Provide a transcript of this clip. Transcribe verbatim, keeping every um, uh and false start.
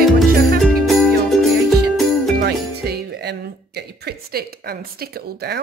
Once you're happy with your creation, I'd like you to um, get your Pritt stick and stick it all down.